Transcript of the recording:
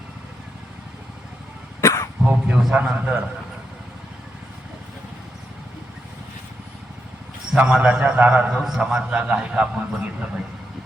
खूप दिवसानंतर समाजाच्या दारात जाऊन समाज जागा आहे का आपण बघितलं पाहिजे.